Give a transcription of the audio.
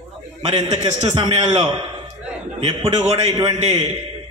మరి ఇంత కష్ట సమయాల్లో ఎప్పుడు కూడా ఇటువంటి